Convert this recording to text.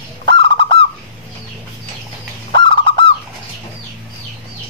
(no speech)